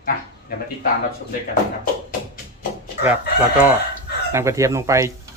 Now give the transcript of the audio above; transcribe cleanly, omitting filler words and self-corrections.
อ่ะเดี๋ยวมาติดตามรับชมด้วยกันนะครับ ครับแล้วก็ นำกระเทียมลงไป